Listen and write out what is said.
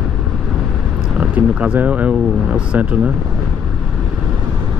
Aqui no caso é o centro, né?